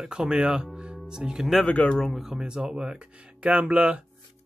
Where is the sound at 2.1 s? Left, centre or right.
Centre.